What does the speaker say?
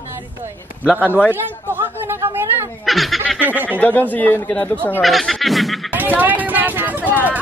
Black and white. Ilan, tuka ko ng kamera. Ang gagan si Yen kinadlok sa house.